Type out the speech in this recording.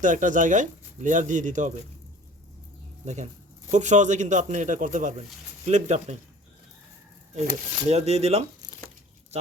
একটা জায়গায় লেয়ার দিয়ে দিতে হবে। দেখেন খুব সহজে কিন্তু আপনি এটা করতে পারবেন ক্লিপ গ্রাফটিং। এই যে লেয়ার দিয়ে দিলাম।